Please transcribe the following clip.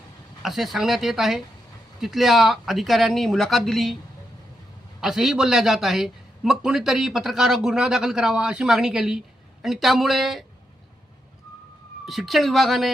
असे सांगण्यात येत आहे. तिथल्या अधिकाऱ्यांनी मुलाखत दिली असेही बोलल्या जात आहे. मग कोणीतरी पत्रकार गुन्हा दाखल करावा अशी मागणी केली आणि त्यामुळे शिक्षण विभागाने.